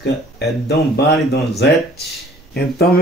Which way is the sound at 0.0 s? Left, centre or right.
Left.